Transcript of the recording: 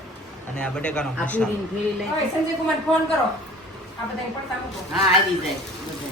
અને આ બટેકાનો મસાલો. આ પૂરીની ફેરી લઈ. હવે સંજય કુમાર ફોન કરો, આ બધાને પડતા મૂકો. હા, આવી જાય બધા.